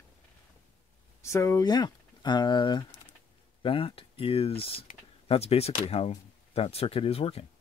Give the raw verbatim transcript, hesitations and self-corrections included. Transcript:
So yeah, uh, that is, that's basically how that circuit is working.